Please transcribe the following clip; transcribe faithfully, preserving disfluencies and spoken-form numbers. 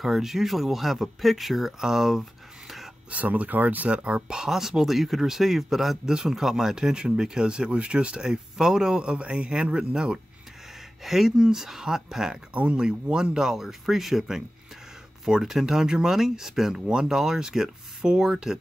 Cards usually will have a picture of some of the cards that are possible that you could receive, but I, this one caught my attention because it was just a photo of a handwritten note. Hayden's Hot Pack, only one dollar, free shipping. Four to ten times your money, spend one dollar, get four to